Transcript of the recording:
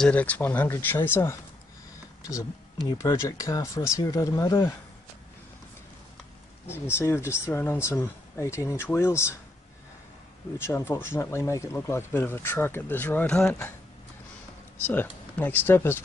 ZX100 Chaser, which is a new project car for us here at Otomoto. As you can see, we've just thrown on some 18-inch wheels, which unfortunately make it look like a bit of a truck at this ride height. So, next step is to